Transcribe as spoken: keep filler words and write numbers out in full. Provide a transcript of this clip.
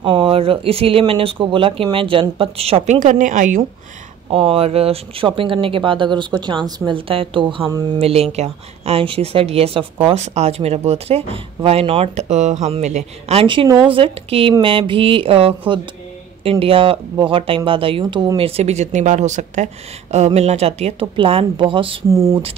और इसीलिए मैंने उसको बोला कि मैं जनपथ शॉपिंग करने आई हूँ और शॉपिंग करने के बाद अगर उसको चांस मिलता है तो हम मिलें क्या। And she said yes of course, आज मेरा birthday, why not हम मिलें। And she knows it कि मैं भी uh, खुद इंडिया बहुत टाइम बाद आई हूँ, तो वो मेरे से भी जितनी बार हो सकता है uh, मिलना चाहती है। तो प्लान बहुत स्मूथ।